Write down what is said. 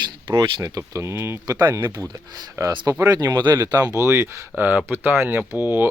Прочний, тобто питань не буде. З попередньої моделі там були питання по